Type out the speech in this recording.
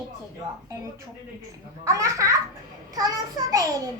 Getiriyor. Evet, çok güçlü. Ama Hulk Thanos'u da.